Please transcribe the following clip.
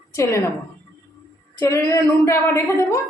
চেলে নেবো। চেলে নিলে নুনটা আবার রেখে দেবো।